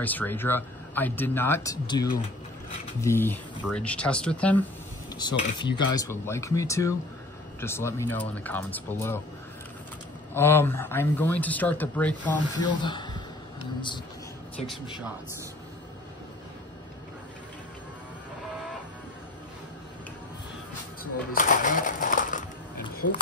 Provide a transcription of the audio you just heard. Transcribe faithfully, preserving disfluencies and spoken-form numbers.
Raydra. I did not do the bridge test with him, so if you guys would like me to, just let me know in the comments below. Um, I'm going to start the brake bomb field and take some shots. Let's load this guy up and hope.